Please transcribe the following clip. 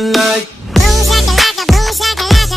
Like.